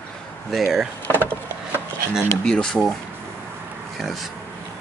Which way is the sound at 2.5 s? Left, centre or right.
Centre.